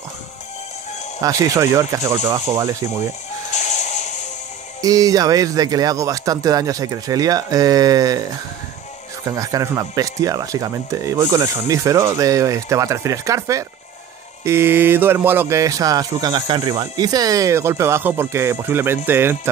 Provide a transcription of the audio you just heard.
Ah, sí, soy yo el que hace golpe bajo, vale, sí, muy bien. Y ya veis de que le hago bastante daño a ese Cresselia. Kangaskhan es una bestia, básicamente. Y voy con el somnífero de este Butterfree Scarfer. Y duermo a lo que es a su Kangaskhan rival. Hice golpe bajo porque posiblemente él